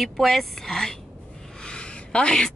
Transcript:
Y pues, ay, ay,